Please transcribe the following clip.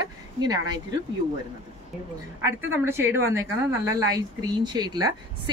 ഇങ്ങനെയാണ് അതിന്റെ ഒരു വ്യൂ വരുന്നത്. അടുത്ത നമ്മുടെ ഷെയ്ഡ് വന്നേക്കുന്നത് നല്ല ലൈറ്റ് ഗ്രീൻ ഷെയ്ഡിൽ.